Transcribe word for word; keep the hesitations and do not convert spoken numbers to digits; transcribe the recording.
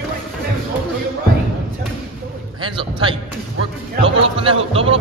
Hands up tight. Work. Double up on that hook. Double up.